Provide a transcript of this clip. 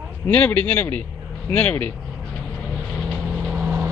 ഇങ്ങനെ പിടി, ഇങ്ങനെ പിടി, ഇങ്ങനെ പിടി.